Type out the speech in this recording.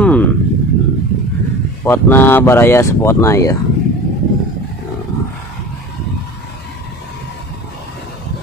Spotna baraya, spotna ya.